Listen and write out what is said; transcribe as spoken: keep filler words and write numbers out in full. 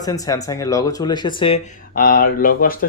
Samsung এর logo চলে এসেছে। আর লগো আসতে।